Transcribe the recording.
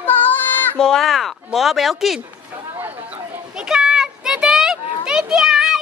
无啊。无啊，无啊，不要紧。你看，弟弟，弟弟。